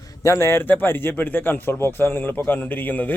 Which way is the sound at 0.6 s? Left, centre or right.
Left.